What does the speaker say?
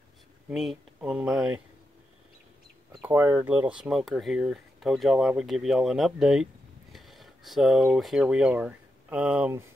Meat on my acquired little smoker here. Told y'all I would give y'all an update. So here we are.